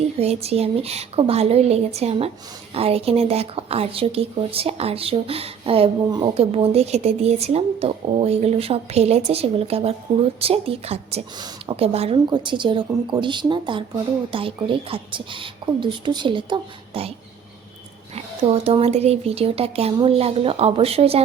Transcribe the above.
হয়েছি আমি, খুব ভালোই লেগেছে আমার। আর এখানে দেখো আর্য কী করছে। আর্য ওকে বোঁদে খেতে দিয়েছিলাম, তো ও এগুলো সব ফেলেছে, সেগুলোকে আবার কুড়োচ্ছে দিয়ে খাচ্ছে। ওকে বারণ করছি যে ওরকম করিস না, তারপরও ও তাই করেই খাচ্ছে। খুব দুষ্টু ছেলে তো, তাই। তো তোমাদের এই ভিডিওটা কেমন লাগলো অবশ্যই জানাবে।